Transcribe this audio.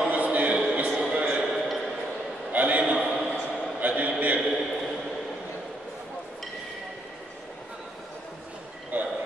Области выступает Алимов Адильбек. Так.